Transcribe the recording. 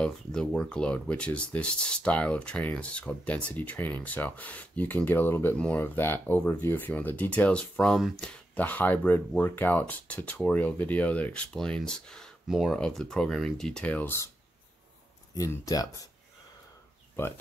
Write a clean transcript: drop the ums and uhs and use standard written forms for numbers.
The workload, which is this style of training. This is called density training. So you can get a little bit more of that overview if you want the details from the hybrid workout tutorial video that explains more of the programming details in depth. But